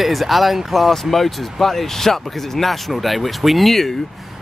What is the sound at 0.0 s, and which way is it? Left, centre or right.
Speech, centre.